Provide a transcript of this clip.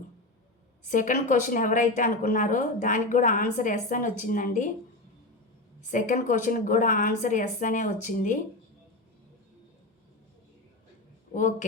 Second question ఎవరైతే అనుకున్నారో దానికి కూడా ఆన్సర్ ఎస్ అని వచ్చిందండి. సెకండ్ క్వశ్చన్కి కూడా ఆన్సర్ ఎస్ అనే వచ్చింది. ఓకే.